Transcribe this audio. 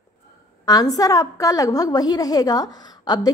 Answer आपका लगभग वही रहेगा। अब।